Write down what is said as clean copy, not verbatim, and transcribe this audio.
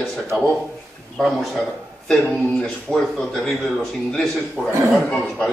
Se acabó, vamos a hacer un esfuerzo terrible los ingleses por acabar con los